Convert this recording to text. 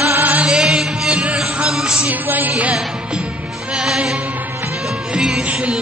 عليك ارحم شوية، كفاية تجريح.